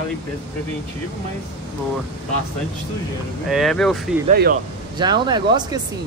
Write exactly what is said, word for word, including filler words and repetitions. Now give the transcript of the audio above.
Limpeza preventiva, mas Boa. Bastante sujeira, viu? É, meu filho, aí, ó. Já é um negócio que assim,